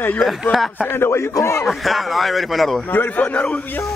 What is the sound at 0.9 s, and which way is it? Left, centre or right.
Speech, left.